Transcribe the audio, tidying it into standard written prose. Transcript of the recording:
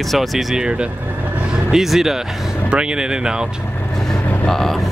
So it's easy to bring it in and out.